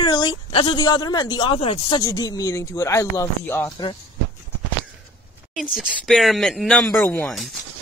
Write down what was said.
Literally, that's what the author meant. The author had such a deep meaning to it. I love the author. Science experiment number 1.